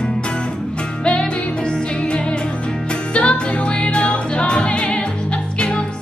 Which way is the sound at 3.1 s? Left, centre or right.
Left.